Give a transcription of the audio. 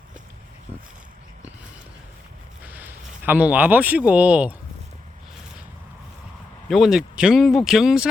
한번 와보시고, 요건 이제 경북 경산.